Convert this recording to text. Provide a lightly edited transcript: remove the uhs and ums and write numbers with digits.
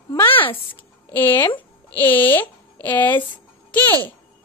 Mask. M-A-S-K.